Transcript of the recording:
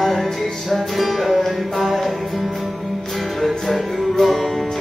ที่ฉันเคยไป เมื่อจากอารมณ์